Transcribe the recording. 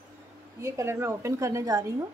ये कलर मैं ओपन करने जा रही हूँ।